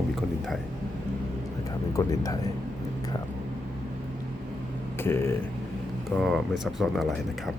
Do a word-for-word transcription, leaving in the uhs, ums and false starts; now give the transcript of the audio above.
มีคนดินไทย นะครับเป็นคนดินไทยครับ โอเค ก็ไม่ซับซ้อนอะไรนะครับ